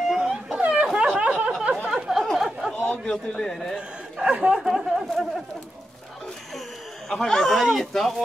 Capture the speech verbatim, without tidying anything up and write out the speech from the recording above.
Å, gratulerer. Jeg har med seg Rita.